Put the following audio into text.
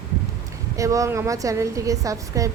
এবং আমার চ্যানেলটিকে সাবস্ক্রাইব।